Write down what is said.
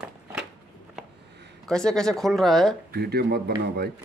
कैसे कैसे खुल रहा है। वीडियो मत बनाओ भाई।